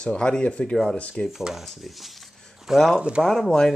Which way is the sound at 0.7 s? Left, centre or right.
Centre.